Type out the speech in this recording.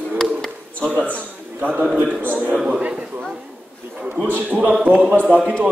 ცოტაც გადაკლეკებს მეაგვარებ. გულში თუ რამ ბოღმას დაგიტოვებ.